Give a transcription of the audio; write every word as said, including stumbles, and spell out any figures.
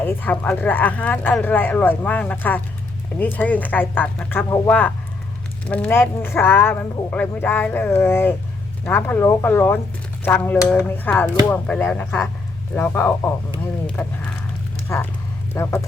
ทำอะไรอาหารอะไรอร่อยมากนะคะ อันนี้ใช้กรรไกรตัดนะคะ เพราะว่า มันแน่นค่ะ มันผูกอะไรไม่ได้เลย น้ำพะโล้ก็ร้อนจังเลยนี่ค่ะร่วงไปแล้วนะคะ เราก็เอาออกไม่มีปัญหานะคะเราก็